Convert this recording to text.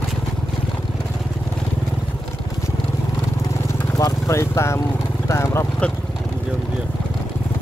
វត្តព្រៃតាមរត់ទឹកយើងទៀត។